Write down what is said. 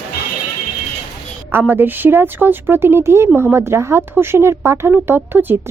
আমাদের সিরাজগঞ্জ প্রতিনিধি মোহাম্মদ রাহাত হোসেনের পাঠানো তথ্যচিত্রে।